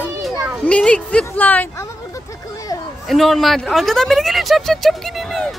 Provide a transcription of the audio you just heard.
Minik zipline. Ama burada takılıyoruz. Normaldir. Arkadan biri geliyor, çabuk çabuk çabuk gidelim.